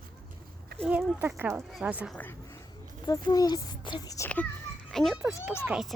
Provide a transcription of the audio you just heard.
І ось така от лазалка. Тут моя сестричка. Анюта, спускайся.